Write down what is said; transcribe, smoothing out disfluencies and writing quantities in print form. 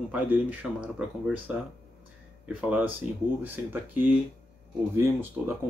O pai dele me chamaram para conversar e falaram assim: Rubens, senta aqui, ouvimos toda a